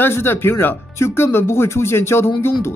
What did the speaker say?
但是在平壤却根本不会出现交通拥堵。